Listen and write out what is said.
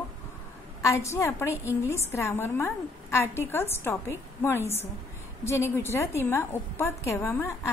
આજે આપણે English ગ્રામરમાં articles topic ભણીશું, જેને ગુજરાતીમાં ઉપપદ કહેવામાં.